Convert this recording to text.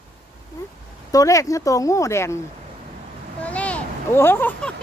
ตัวเลขคือตัวงูแดง ตัวเลข โอ้